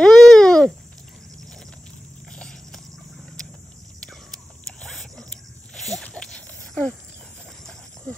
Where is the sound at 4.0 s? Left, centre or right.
Centre.